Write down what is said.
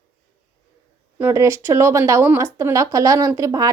ನೋಡ್ರಿ ಎಷ್ಟು ಚಲೋ ಬಂದಾವು, ಮಸ್ತ್ ಬಂದಾವು. ಕಲರ್ ಅಂತ್ರಿ ಭಾಳ.